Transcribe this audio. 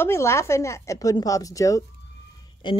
Don't be laughing at Puddin' Pop's joke. And